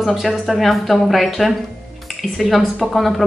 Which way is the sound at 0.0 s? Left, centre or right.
Centre.